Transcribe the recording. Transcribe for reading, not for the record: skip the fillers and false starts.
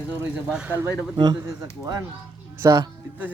Sorry sa bakal bay dapat dito siya sa kuan. Sa Dito.